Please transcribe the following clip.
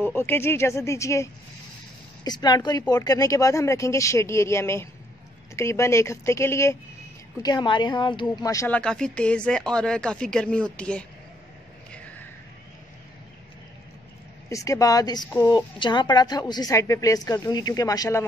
Okay जी, इजाज़त दीजिए। इस प्लांट को रिपोर्ट करने के बाद हम रखेंगे शेडी एरिया में तकरीबन एक हफ़्ते के लिए, क्योंकि हमारे यहाँ धूप माशाल्लाह काफ़ी तेज़ है और काफ़ी गर्मी होती है। इसके बाद इसको जहाँ पड़ा था उसी साइड पे प्लेस कर दूँगी, क्योंकि माशाल्लाह।